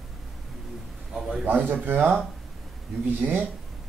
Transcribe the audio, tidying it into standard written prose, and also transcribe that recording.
아, Y. Y좌표야 6이지.